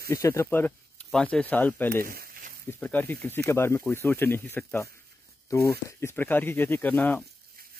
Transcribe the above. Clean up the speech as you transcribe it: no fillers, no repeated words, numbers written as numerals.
इस क्षेत्र पर 5-6 साल पहले इस प्रकार की कृषि के बारे में कोई सोच नहीं सकता। तो इस प्रकार की खेती करना।